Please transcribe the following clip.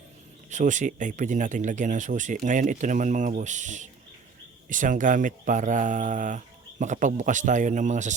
Susi ay pwede natin lagyan ng susi. Ngayon ito naman mga boss, isang gamit para makapagbukas tayo ng mga